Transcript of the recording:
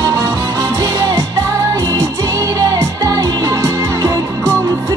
じれたいじれたい結婚する。